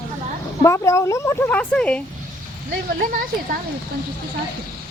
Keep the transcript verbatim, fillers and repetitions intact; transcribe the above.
बापरे, अहो लय मोठं मासं आहे. लय लय मासे आहे, चांगले पंचवीस तीस असते.